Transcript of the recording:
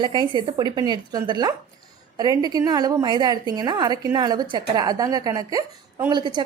ஏலக்காயும் சேர்த்து பொடி பண்ணி எடுத்துகிட்டு வந்துடலாம். 2 கிண்ணம் அளவு மைதா எடுத்திங்கன்னா அரை கிண்ணம் அளவு சர்க்கரை, அதாங்க கணக்கு. உங்களுக்கு.